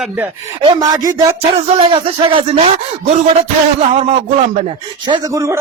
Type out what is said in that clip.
এ মাগি দেশ ছেড়ে চলে গেছে শেখ হাসিনা, গরু গোটা খেয়ে আমার মা গোলাম বানা সে যে গরু।